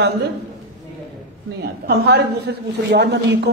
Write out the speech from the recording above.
नहीं आता। हम हर एक दूसरे से पूछ रहे, यार मैं नींद को।